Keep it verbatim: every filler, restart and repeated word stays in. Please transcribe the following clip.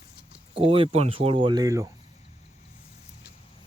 કોઈ પણ છોડવો લઈ લો.